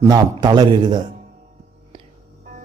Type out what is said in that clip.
നാം തളരരുത്.